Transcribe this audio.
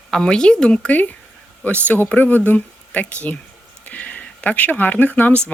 А мої думки ось з цього приводу такі. Так що гарних нам з